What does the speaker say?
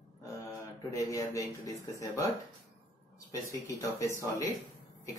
Today we are going to discuss about specific heat of a solid.